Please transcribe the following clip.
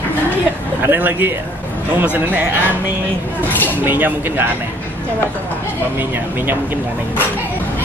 Aneh lagi. Kamu mesen ini aneh. Mie-nya mungkin nggak aneh. Coba coba. Cuma mie-nya mungkin nggak aneh gitu.